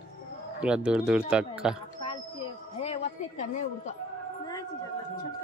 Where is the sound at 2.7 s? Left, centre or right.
Left.